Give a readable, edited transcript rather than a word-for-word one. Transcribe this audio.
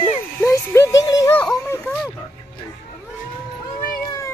He's breathing, Leo. Oh my God. Oh my God.